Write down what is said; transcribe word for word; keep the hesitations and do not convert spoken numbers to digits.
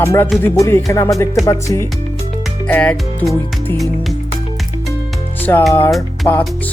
আমরা যদি বলি, এখানে আমরা দেখতে পাচ্ছি এক, দুই, তিন, চার, পাঁচ।